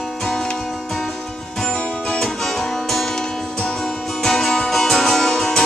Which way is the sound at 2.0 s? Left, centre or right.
Centre.